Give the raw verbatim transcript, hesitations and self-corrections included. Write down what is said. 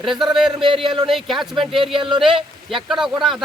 Reservoir ఏరియాలోని, catchment ఏరియాలోనే ఎక్కడ కూడా.